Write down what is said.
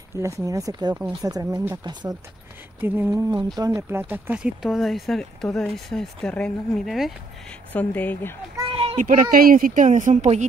Y la señora se quedó con esa tremenda casota. Tienen un montón de plata, casi todos esos terrenos, mire, ve, son de ella. Y por acá hay un sitio donde son pollitos.